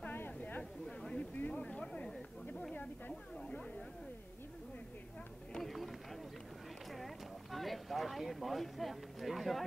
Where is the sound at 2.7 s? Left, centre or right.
Left.